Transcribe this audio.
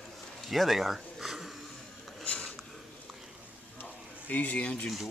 Yeah, they are. Easy engine to